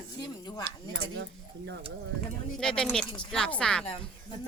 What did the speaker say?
ชิมอยู่หวานนี่ก็ดี พี่น้องเอ้ย ได้แต่เม็ดลาบสาบ